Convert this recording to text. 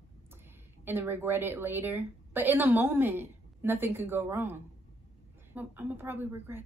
And then regret it later. But in the moment, nothing could go wrong. I'm gonna probably regret.